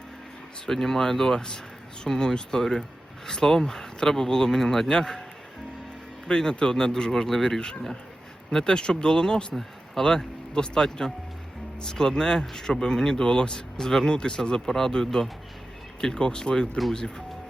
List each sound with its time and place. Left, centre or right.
0.6 s speech: centre
6.2 s speech: left
7.1 s speech: centre
8.6 s speech: left
14.7 s speech: centre